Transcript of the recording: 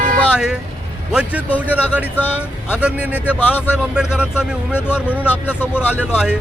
उभा आहे. वंचित बहुजन आघाडीचा आदरणीय नेते बाळासाहेब आंबेडकरांचा मी उमेदवार म्हणून आपल्या समोर आलेलो आहे.